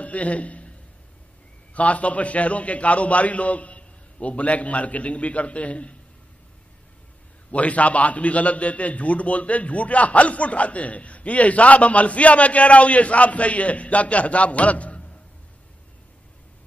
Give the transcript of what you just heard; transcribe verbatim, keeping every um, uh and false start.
हैं, खासतौर पर शहरों के कारोबारी लोग, वो ब्लैक मार्केटिंग भी करते हैं, वो हिसाबात भी गलत देते हैं, झूठ बोलते हैं, झूठ या हल्फ उठाते हैं कि ये हिसाब हम हल्फिया में कह रहा हूं ये हिसाब सही है, जाके हिसाब गलत है।